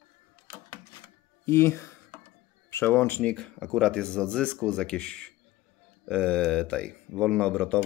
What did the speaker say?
I przełącznik akurat jest z odzysku, z jakiejś tej wolnoobrotowej.